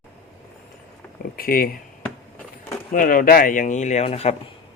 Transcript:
โอเค เมื่อเราได้อย่างนี้แล้วนะครับ